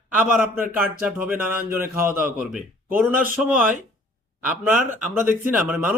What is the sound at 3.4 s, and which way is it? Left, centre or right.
Speech, centre.